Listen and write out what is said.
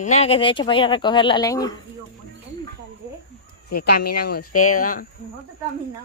Nada que se echa para ir a recoger la leña. Digo, pues Si caminan ustedes, ¿va? Nosotros caminamos.